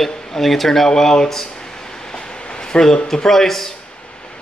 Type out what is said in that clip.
I think it turned out well. It's for the price.